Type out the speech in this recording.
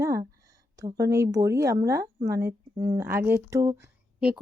না, তখন এই বড়ি আমরা মানে আগে একটু।